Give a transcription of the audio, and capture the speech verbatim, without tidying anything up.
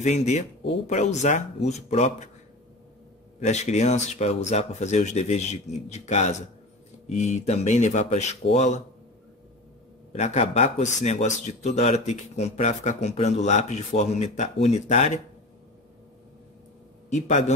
Vender ou para usar, uso próprio para as crianças, para usar para fazer os deveres de, de casa e também levar para a escola, para acabar com esse negócio de toda hora ter que comprar, ficar comprando lápis de forma unitária e pagando.